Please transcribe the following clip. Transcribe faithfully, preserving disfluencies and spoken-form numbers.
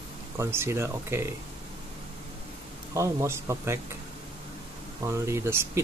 Consider okay. Almost perfect. Only the speed.